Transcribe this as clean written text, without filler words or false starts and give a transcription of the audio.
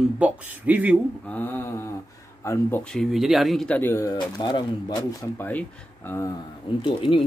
Unbox review. Unbox review. Jadi hari ni kita ada barang baru sampai. Untuk ini.